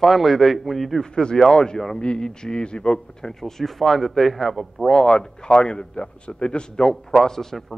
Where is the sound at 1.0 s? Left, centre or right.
Centre.